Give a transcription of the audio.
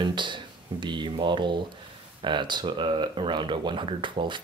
The model at around a 112